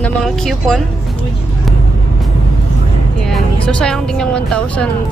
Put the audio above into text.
Na mga coupon. Yan. So, sayang din yung 1,000.